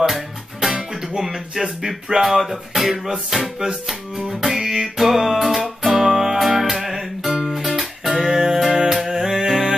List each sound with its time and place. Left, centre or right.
0.6 s music: centre
4.4 s music: centre